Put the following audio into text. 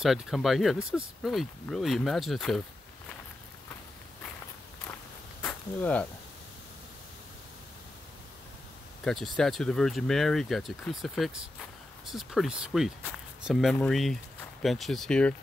Decided to come by here. This is really, really imaginative. Look at that. Got your statue of the Virgin Mary, got your crucifix. This is pretty sweet. Some memory benches here.